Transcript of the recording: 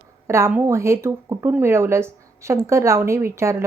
रामू, हे तू कुठून मिळवलंस? शंकररावने विचारलं.